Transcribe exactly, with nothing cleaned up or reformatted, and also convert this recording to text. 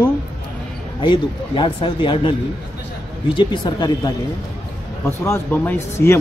ಐದು ಎರಡು ಸಾವಿರದ ಎರಡನಲ್ಲಿ B J P ಸರ್ಕಾರ ಇದ್ದಾಗೆ ಬಸವರಾಜ ಬೊಮ್ಮಾಯಿ ಸಿ ಎಂ.